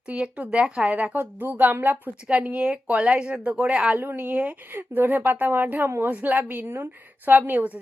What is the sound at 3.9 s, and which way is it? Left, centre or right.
A woman's voice, right.